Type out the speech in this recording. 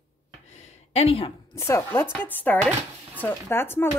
Anyhow, so let's get started. So that's my